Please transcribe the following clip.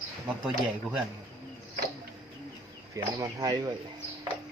เราตัวใหญ่กว่าเพื่อน เปลี่ยนน้ำมันให้ด้วย